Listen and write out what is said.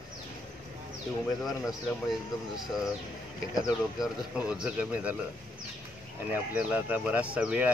ते उमेदवार नसल्यामुळे एकदम जसं एखादं डोक्यावर ओझं कमी झालं आणि आपल्याला आता बराचसा वेळ.